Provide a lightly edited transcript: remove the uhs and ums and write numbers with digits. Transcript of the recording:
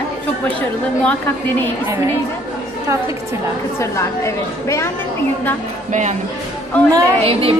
Çok başarılı. Muhakkak deneyin. İsmi neydi? Tatlı kıtırlar. Kıtırlar. Evet. Beğendin mi Gülden? Beğendim. Oley. Evde.